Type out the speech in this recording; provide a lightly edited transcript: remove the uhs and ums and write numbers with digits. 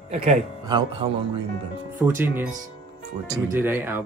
Okay. How long were you in the band for? 14 years. 14. And we did 8 albums.